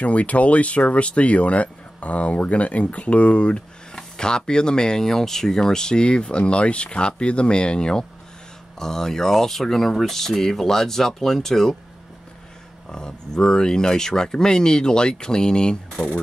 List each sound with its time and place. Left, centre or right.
0.0 s speech: left; by 11.7 s centre
12.9 s speech: centre